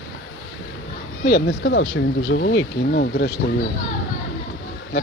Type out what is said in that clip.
Ну, я б не сказав, що він дуже великий, ну, зрештою, на